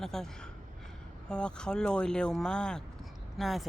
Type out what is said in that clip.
นะคะ เพราะว่าเขาโรยเร็วมาก น่าเสีย